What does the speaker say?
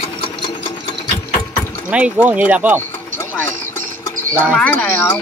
Máy của Nhi là phải không? Đúng rồi. Là máy này không?